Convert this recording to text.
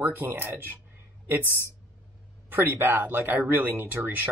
Working edge, it's pretty bad. Like, I really need to resharpen.